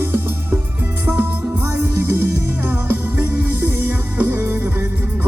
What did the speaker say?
สองไทยเบีย นิ่งเสียเธอจะเป็น